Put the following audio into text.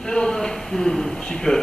She could.